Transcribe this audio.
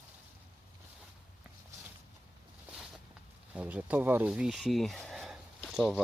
Także towaru wisi, towar.